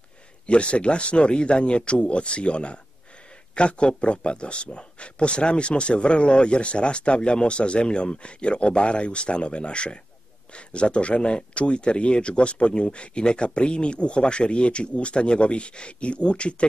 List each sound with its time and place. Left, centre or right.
0.5 s a man's voice: left